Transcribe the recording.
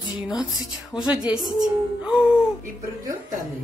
11, уже 10. И придет.